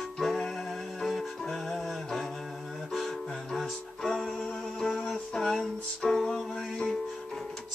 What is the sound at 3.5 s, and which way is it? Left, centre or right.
Music, centre.